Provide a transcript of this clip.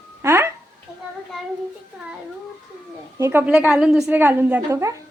हा, हे कपडे घालून दुसरे घालून जातो का?